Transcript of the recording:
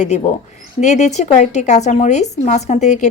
দিব। দিয়ে দিচ্ছি কয়েকটি কাঁচামরিচ মাঝখান থেকে।